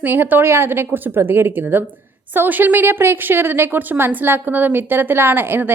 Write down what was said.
സ്നേഹത്തോടെയാണ് ഇതിനെക്കുറിച്ച് പ്രതികരിക്കുന്നതും. Social media പ്രേക്ഷകർ ഇതിനെക്കുറിച്ച് മനസ്സിലാക്കുന്നതും ഇത്തരത്തിലാണ് എന്ന്.